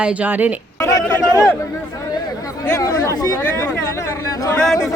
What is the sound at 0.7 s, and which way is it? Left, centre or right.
Speech, left.